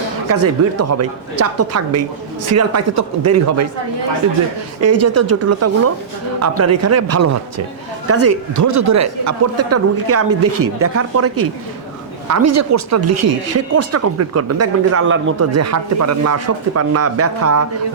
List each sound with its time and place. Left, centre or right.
0.3 s speech: right
4.8 s speech: right